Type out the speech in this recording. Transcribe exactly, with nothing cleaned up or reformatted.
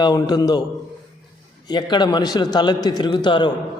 ఉంటుందో, ఎక్కడ మనుషులు తలెత్తి తిరుగుతారో.